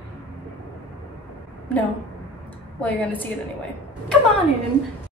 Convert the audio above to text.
No. Well, you're gonna see it anyway. Come on in.